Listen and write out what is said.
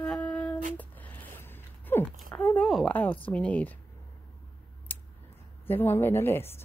I don't know, what else do we need? Has everyone written a list?